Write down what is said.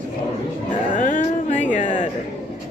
Oh my god.